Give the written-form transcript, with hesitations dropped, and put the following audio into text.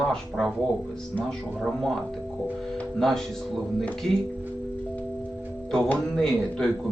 Наш правопис, нашу граматику, наші словники, то вони той.